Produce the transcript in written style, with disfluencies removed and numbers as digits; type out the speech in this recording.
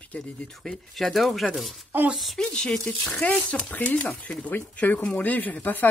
Puis qu'elle est détourée. J'adore, j'adore. Ensuite, j'ai été très surprise. Je fais le bruit. J'avais commandé, j'avais pas fait.